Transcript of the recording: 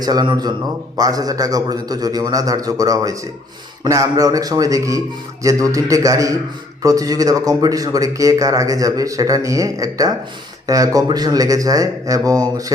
চালানোর জন্য 5,000 টাকা পর্যন্ত জরিমানা ধার্য করা হয়েছে। মানে আমরা অনেক সময় দেখি যে দু তিনটে গাড়ি প্রতিযোগিতা বা কম্পিটিশন করে কে কার আগে যাবে, সেটা নিয়ে একটা কম্পিটিশন লেগে যায় এবং।